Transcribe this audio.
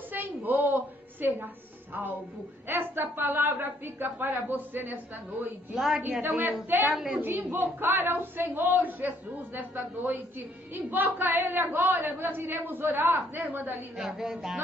Senhor será salvo. Esta palavra fica para você nesta noite. Então Glória a Deus, é tempo aleluia. De invocar ao Senhor Jesus nesta noite. Invoca Ele agora, nós iremos orar, né, irmã Dalila? É verdade.